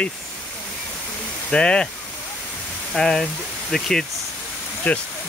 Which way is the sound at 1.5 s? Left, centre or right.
Centre.